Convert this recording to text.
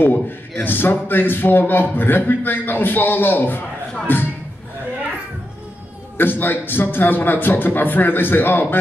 And some things fall off, but everything don't fall off. It's like sometimes when I talk to my friends, they say, oh man,